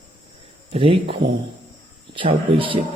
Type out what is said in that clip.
ပရိခွန်6ပိတ်8